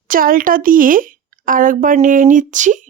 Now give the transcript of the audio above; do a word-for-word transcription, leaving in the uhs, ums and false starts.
চালটা দিয়ে আর একবার নেড়ে নিচ্ছি।